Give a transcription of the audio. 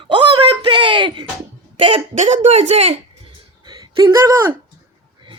ओ बापे, त्याच्यात धुवायचंय. Finger ball.